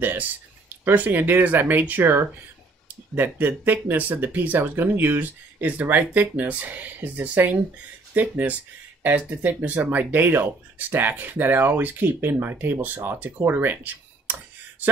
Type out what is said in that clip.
This. First thing I did is I made sure that the thickness of the piece I was going to use is the right thickness, is the same thickness as the thickness of my dado stack that I always keep in my table saw. It's a 1/4 inch.